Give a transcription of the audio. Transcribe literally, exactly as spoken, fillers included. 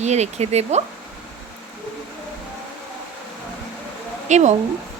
রেখে দেব। এবং।